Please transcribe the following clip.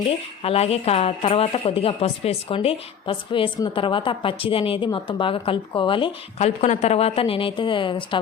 అలాగే తర్వాత కొద్దిగా పసుపు వేసుకోండి. పసుపు వేసుకున్న తర్వాత పచ్చిది అనేది మొత్తం బాగా కలుపుకోవాలి. కలుపుకున్న తర్వాత నేనైతే స్టవ్